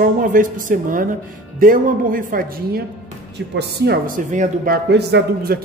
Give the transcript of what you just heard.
Uma vez por semana, dê uma borrifadinha, tipo assim, ó, você vem adubar com esses adubos aqui.